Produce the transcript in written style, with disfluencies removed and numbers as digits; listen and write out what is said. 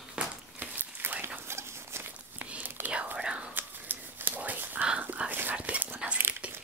Bueno, y ahora voy a agregarte un aceite.